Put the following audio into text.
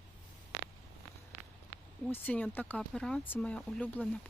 Осінь, от така пора, це моя улюблена.